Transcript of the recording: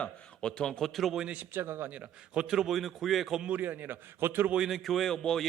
어떠한 겉으로 보이는 십자가가 아니라, 겉으로 보이는 교회의 건물이 아니라, 겉으로 보이는 교회 뭐.